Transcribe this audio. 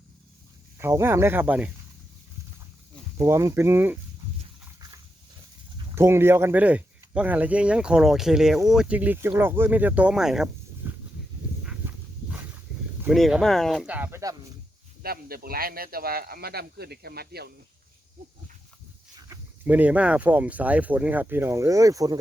เขางามเลยครับบัดนี้ เพราะว่ามันเป็น ธงเดียวกันไปเลยบางหันอะไรยังคอรอเคเลโอ้จิกลิกจิกลอกเอ้ยมีแต่ตัวใหม่ครับ มื้อนี้ก็มา กาไปดำดำเดี๋ยวปกไลนะแต่ว่าเอามาดำขึ้นได้แค่มัดเดียวนึง มื้อนี้มาพร้อมสายฝนครับพี่น้องเอ้ยฝน